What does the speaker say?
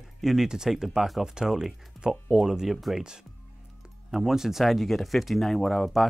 You need to take the back off totally for all of the upgrades. And once inside, you get a 59 watt hour battery.